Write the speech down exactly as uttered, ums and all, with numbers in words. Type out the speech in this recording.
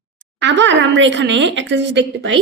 আবার আমরা এখানে একটা জিনিস দেখতে পাই।